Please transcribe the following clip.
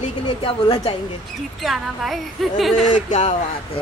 के लिए क्या बोलना चाहेंगे? जीत के आना भाई। अरे क्या बात है।